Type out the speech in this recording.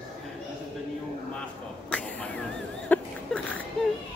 This is the new mascot of my birthday.